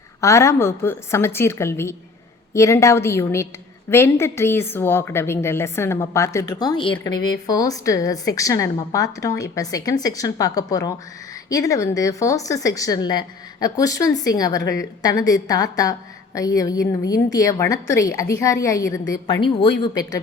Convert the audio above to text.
ஆறாம் வகுப்பு சமச்சீர் கல்வி இரண்டாவது unit "When the Trees Walked" அப்படிங்கிற லெசனை நம்ம பார்த்துட்ருக்கோம். ஏற்கனவே ஃபர்ஸ்ட்டு செக்ஷனை நம்ம பார்த்துட்டோம். இப்போ செகண்ட் செக்ஷன் பார்க்க போகிறோம். இதில் வந்து ஃபர்ஸ்ட் செக்ஷனில் குஷ்வந்த் சிங் அவர்கள் தனது தாத்தா இந்திய வனத்துறை அதிகாரியாக இருந்து பணி ஓய்வு பெற்ற.